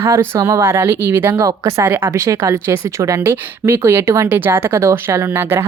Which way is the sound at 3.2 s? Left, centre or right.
Right.